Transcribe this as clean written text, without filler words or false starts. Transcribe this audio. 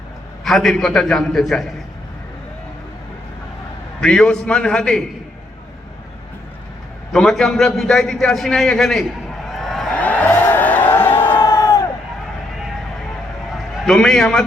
হাদির কথা জানতে চায়। প্রিয় ওসমান হাদি, তোমাকে আমরা বিদায় দিতে আসি নাই এখানে। তুমি আমাদের।